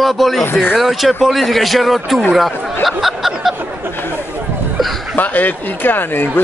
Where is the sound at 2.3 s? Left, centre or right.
Centre.